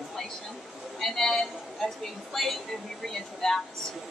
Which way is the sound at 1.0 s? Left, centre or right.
Centre.